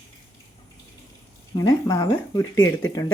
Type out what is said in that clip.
ഇങ്ങനെ മാവ് ഉരുട്ടിയെടുത്തിട്ടുണ്ട്.